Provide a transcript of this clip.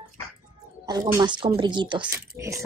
Algo más con brillitos.